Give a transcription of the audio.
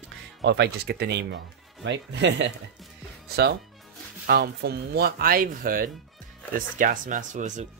Or if I just get the name wrong, right? So, from what I've heard, this gas mask was